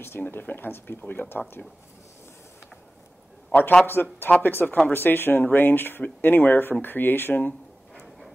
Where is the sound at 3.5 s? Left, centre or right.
Left.